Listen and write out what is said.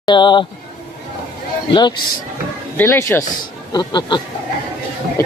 Looks delicious.